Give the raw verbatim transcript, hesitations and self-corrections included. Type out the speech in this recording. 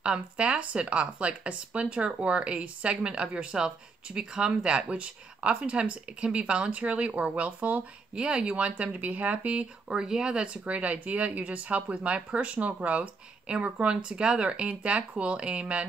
um, facet off, like a splinter or a segment of yourself to become that, which oftentimes can be voluntarily or willful. Yeah, you want them to be happy, or yeah, that's a great idea. You just help with my personal growth and we're growing together. Ain't that cool? Amen.